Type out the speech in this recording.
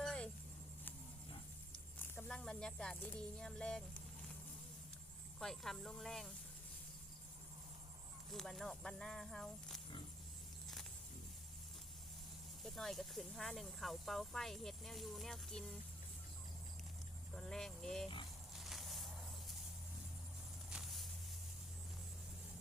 ย กำลังบรรยากาศดีๆ ยามแลง ค่อยค่ำลงแลง อยู่บ้านนอกบ้านนาเฮา เด็กน้อยก็ขึ้นหานึ่งข้าวเป่าไฟ เฮ็ดแนวอยู่แนวกิน ตอนแลงเด้